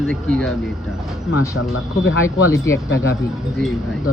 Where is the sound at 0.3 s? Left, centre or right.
Centre.